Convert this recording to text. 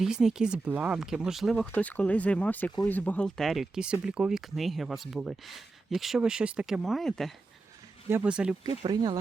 Різні якісь бланки, можливо, хтось колись займався якоюсь бухгалтерією, якісь облікові книги у вас були. Якщо ви щось таке маєте, я би залюбки прийняла.